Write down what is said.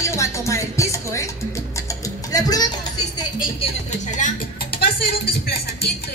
Va a tomar el pisco, ¿eh? La prueba consiste en que nuestro chalán va a hacer un desplazamiento.